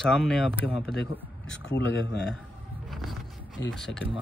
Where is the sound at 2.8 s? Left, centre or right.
Centre.